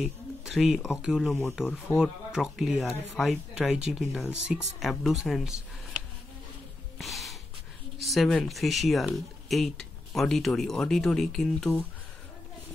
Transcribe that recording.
3 oculomotor, 4 trochlear, 5 trigeminal, 6 abducens, 7 facial, 8 auditory. Auditory কিন্তু।